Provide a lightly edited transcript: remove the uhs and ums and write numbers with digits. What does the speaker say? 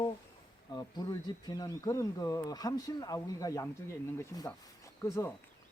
불을 지피는 그런 그 함실 아우기가 양쪽에 있는 것입니다. 그래서